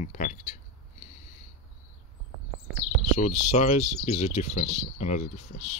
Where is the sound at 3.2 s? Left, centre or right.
Left.